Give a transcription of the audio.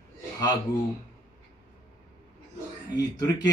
ಹಾಗೂ ಈ ತುರಿಕೆ.